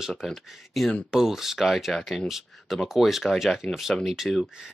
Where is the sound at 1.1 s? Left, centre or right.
Centre.